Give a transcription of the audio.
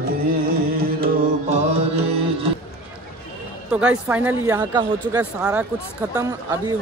तो guys finally यहाँ का हो चुका है सारा कुछ ख़त्म। अभी।